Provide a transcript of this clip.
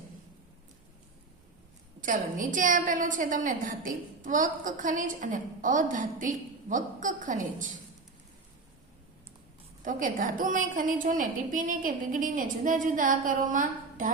ચાલો, નીચે આપેલું છે તમને ધાત્વિક ખનિજ અને અધાત્વિક ખનિજ. તો કે ધાતુમય ખનિજોને ટીપીને કે પીગળીને જુદા જુદા આકારોમાં.